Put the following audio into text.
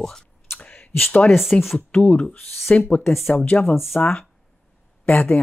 Histórias sem futuro, sem potencial de avançar, perdem.